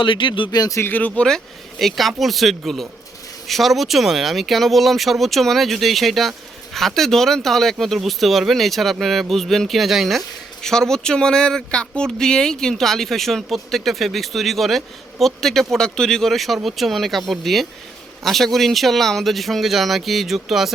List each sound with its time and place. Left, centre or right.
0.0 s speech: left
0.5 s speech: left
0.8 s speech: left
1.8 s speech: centre